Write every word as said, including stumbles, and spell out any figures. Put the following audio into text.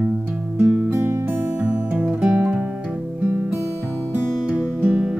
(no speech)